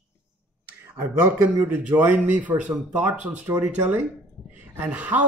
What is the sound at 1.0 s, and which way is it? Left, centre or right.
A man's voice, right.